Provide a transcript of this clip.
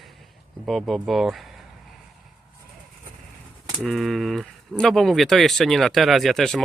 Bo mówię, to jeszcze nie na teraz. Ja też